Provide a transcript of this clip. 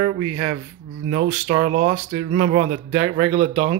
We have no star lost. Remember on the regular dunk,